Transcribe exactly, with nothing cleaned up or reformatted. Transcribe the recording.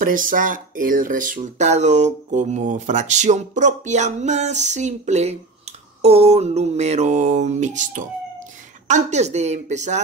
Expresa el resultado como fracción propia más simple o número mixto. Antes de empezar,